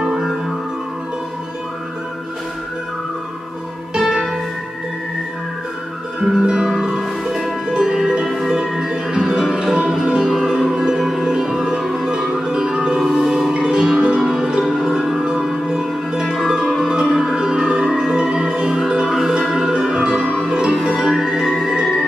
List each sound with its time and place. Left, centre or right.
4.0 s music: centre
6.4 s music: centre
14.6 s music: centre